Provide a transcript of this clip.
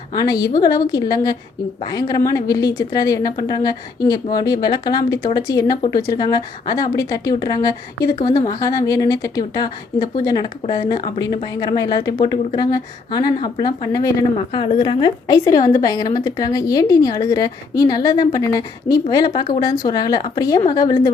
ஆனால் இவங்களவுக்கு இல்லைங்க. பயங்கரமான வில்லி சித்ராதேவி என்ன பண்ணுறாங்க, இங்கே அப்படியே விளக்கெல்லாம் அப்படி தொடச்சி எண்ணெய் போட்டு வச்சுருக்காங்க, அதை அப்படியே தட்டி விட்டுறாங்க. இதுக்கு வந்து மகா தான் வேணும்னே தட்டி விட்டா இந்த பூஜை நடக்கக்கூடாதுன்னு அப்படின்னு பயங்கரமாக எல்லாத்தையும் போட்டு கொடுக்குறாங்க. ஆனால் நான் அப்படிலாம் பண்ணவே இல்லைன்னு மகா அழுகுறாங்க. ஐஸ்வர்யா வந்து பயங்கரமாக திட்டுறாங்க. ஏன்டி நீ அழுகுற, நீ நல்லா தான் பண்ணின, நீ வேலை பார்க்கக்கூடாதுன்னு சொல்கிறாங்களே, அப்புறம் ஏன் மகா விழுந்து